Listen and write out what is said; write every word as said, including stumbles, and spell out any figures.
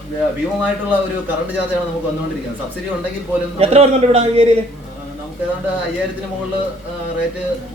ഭീമമായിട്ടുള്ള ഒരു കറണ്ട് ചാർജാണ് നമുക്ക് വന്നുകൊണ്ടിരിക്കുന്നത്. സബ്സിഡി ഉണ്ടെങ്കിൽ പോലും. എത്ര വരുന്നുണ്ട് ഇവിടെ ഈ ഏരിയയിൽ? ആ, നമുക്ക് ഏതാണ്ട് അയ്യായിരത്തിന് മുകളിൽ റേറ്റ്.